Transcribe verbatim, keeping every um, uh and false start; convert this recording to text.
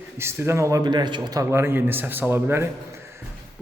İstidən ola bilər ki, otaqların yerini səhv sala bilərik.